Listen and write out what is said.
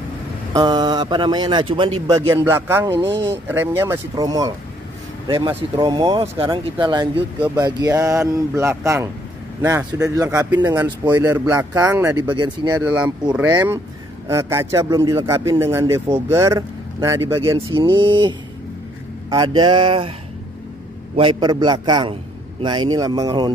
Apa namanya? Nah, cuman di bagian belakang ini remnya masih tromol. Rem masih tromol. Sekarang kita lanjut ke bagian belakang. Nah, sudah dilengkapi dengan spoiler belakang. Nah, di bagian sini ada lampu rem. Kaca belum dilengkapi dengan defogger. Nah, di bagian sini ada wiper belakang. Nah, ini lambang Honda.